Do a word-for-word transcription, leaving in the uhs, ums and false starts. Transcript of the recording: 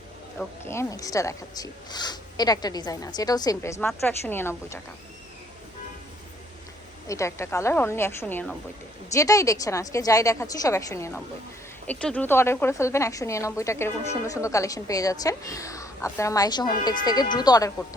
ওকে, নেক্সটটা দেখাচ্ছি। এটা একটা ডিজাইন আছে, এটাও সেম প্রাইস, মাত্র একশো নিরানব্বই টাকা। এটা একটা কালার, অনলি একশো নিরানব্বইতে। যেটাই দেখছেন আজকে, যাই দেখাচ্ছি সব একশো নিরানব্বই। একটু দ্রুত অর্ডার করে ফেলবেন। একশো নিরানব্বই টাকা এরকম সুন্দর সুন্দর কালেকশন পেয়ে যাচ্ছেন আপনারা মাইশা হোমটেক্স থেকে। দ্রুত অর্ডার করতে।